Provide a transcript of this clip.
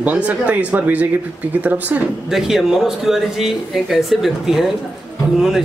बन सकते हैं इस बार बीजेपी की तरफ से? देखिए, मनोज तिवारी जी एक ऐसे व्यक्ति हैं कि उन्होंने।